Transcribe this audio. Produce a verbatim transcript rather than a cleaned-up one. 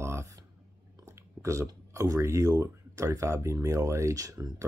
Life because of over a hill, thirty-five being middle age and